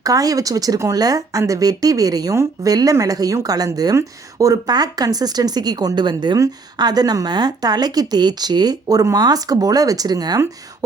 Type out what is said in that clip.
காய வச்சு வச்சுருக்கோம்ல, அந்த வெட்டி வேரையும் வெள்ளை மிளகையும் கலந்து ஒரு பேக் கன்சிஸ்டன்சிக்கு கொண்டு வந்து அதை நம்ம தலைக்கு தேய்ச்சி ஒரு மாஸ்க் போல் வச்சுருங்க.